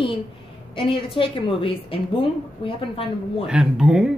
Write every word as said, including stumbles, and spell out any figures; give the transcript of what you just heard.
Any of the Taken movies, and boom, we happen to find number one. And boom,